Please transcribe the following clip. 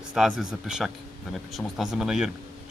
Staze za pešake, da ne pričamo o stazama na jerbi.